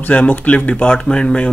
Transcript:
हैं मुख्तलिफ डिपार्टमेंट में।